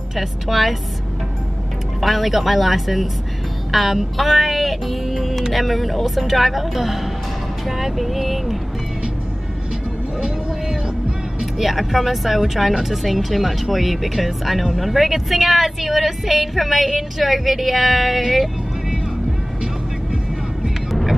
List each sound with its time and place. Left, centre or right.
0.1 s speech: centre
2.0 s a woman's voice: centre
10.2 s music: right
11.5 s a woman's voice: centre
20.9 s music: centre